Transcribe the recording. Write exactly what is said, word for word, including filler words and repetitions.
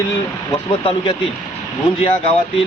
वसमत तालुक्यातील गुंज या गावातील.